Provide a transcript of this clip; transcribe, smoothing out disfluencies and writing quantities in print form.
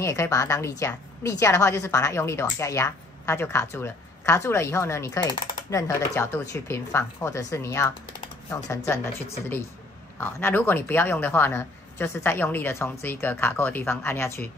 你也可以把它当立架，立架的话就是把它用力的往下压，它就卡住了。卡住了以后呢，你可以任何的角度去平放，或者是你要用成正的去直立。好，那如果你不要用的话呢，就是在用力的从这一个卡扣的地方按下去。